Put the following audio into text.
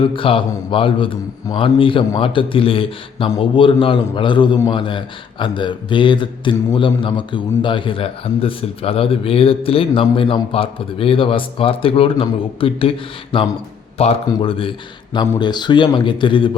க்காகவும் வாழ்வதும் ஆன்மீக மாற்றத்திலே நாம் ஒவ்வொரு நாளும் வளருவதுமான அந்த வேதத்தின் மூலம் நமக்கு உண்டாகிற அந்த செல்ஃப், அதாவது வேதத்திலே நம்மை நாம் பார்ப்பது, வேத வார்த்தைகளோடு நம்மை ஒப்பிட்டு நாம் பார்க்கும் பொழுது நம்முடைய சுயம் அங்கே தெரியுது.